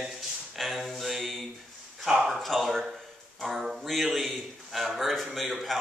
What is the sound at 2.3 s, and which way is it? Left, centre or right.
Speech, centre.